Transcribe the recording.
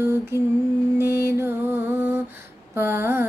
గిన్నెలో.